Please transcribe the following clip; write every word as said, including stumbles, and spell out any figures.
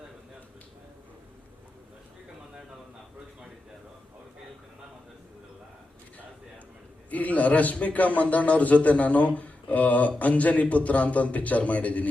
ಒಂದೇ ಒಂದು ಪ್ರಶ್ನೆ, ರಶ್ಮಿಕಾ ಮಂದಣ್ಣ ಅವ್ರನ್ನ ಅಪ್ರೋಚ್ ಮಾಡಿದ್ಯಾರು? ಅವ್ರ ಕೈಯಲ್ಲಿ ಕನ್ನಡ ಮಾತಾಡ್ಸಿದ್ರಲ್ಲ, ಈ ಸಾಹಸ ಯಾರು ಮಾಡಿದ್ರು? ಇಲ್ಲ, ರಶ್ಮಿಕಾ ಮಂದಣ್ಣ ಅವ್ರ ಜೊತೆ ನಾನು ಆ, ಅಂಜನಿ ಪುತ್ರ ಅಂತ ಒಂದು ಪಿಕ್ಚರ್ ಮಾಡಿದ್ದೀನಿ.